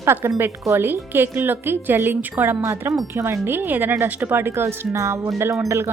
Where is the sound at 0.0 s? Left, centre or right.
Right.